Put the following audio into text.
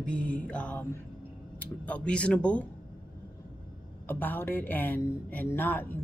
Be reasonable about it and not.